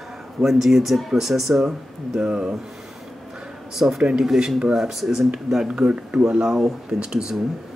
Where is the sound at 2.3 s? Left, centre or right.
Centre.